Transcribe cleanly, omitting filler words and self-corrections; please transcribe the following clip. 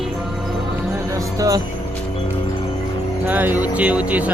દોસ્તો, હા, ઊંચી ઊંચી.